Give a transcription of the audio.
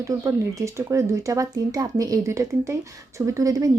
তুলবো নির্দিষ্ট করে দুইটা বা তিনটা, আপনি এই দুইটা তিনটাই ছবি তুলে দেবেন।